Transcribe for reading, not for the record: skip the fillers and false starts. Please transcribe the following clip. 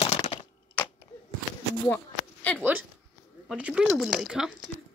What? Edward? Why did you bring the Wind Waker?